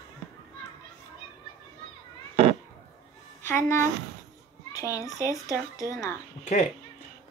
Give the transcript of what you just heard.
Hannah's twin sister Duna. Okay.